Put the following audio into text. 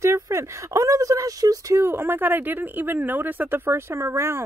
Different. Oh no, this one has shoes too. Oh my god, I didn't even notice that the first time around.